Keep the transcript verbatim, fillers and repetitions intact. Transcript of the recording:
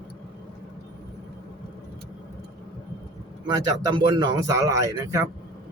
มาจากตำบลหนองสาหร่ายนะครับ